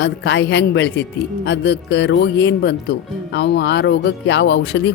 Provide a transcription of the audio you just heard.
ಅದು ಕಾಯಿ ಹೆಂಗೆ ಬೆಳಿತೈತಿ, ಅದಕ್ಕೆ ರೋಗ ಏನು ಬಂತು, ಅವ ಆ ರೋಗಕ್ಕೆ ಯಾವ ಔಷಧಿ.